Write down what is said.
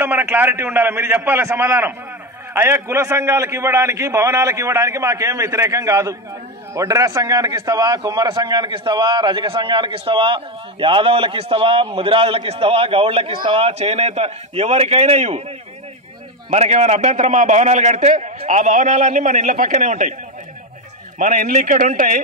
మన క్లారిటీ ఉండాలి. మీరు చెప్పాలి సమాధానం. అయ్యా, కుల సంఘాలకు ఇవ్వడానికి, భవనాలకు ఇవ్వడానికి మాకేం వ్యతిరేకం కాదు. ఒడ్డెర సంఘానికి ఇస్తావా, కుమ్మర సంఘానికి ఇస్తావా, రజక సంఘానికి ఇస్తావా, యాదవులకు ఇస్తావా, ముదిరాజులకు ఇస్తావా, గౌళ్ళకి ఇస్తావా, చేనేత ఎవరికైనా ఇవ్వు. మనకేమైనా అభ్యంతరం? ఆ భవనాలు కడితే ఆ భవనాలన్నీ మన ఇళ్ళ పక్కనే ఉంటాయి, మన ఇండ్లు ఇక్కడ ఉంటాయి.